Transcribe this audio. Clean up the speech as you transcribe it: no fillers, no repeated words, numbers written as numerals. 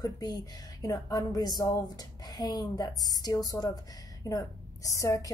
Could be, unresolved pain that's still sort of, circulating.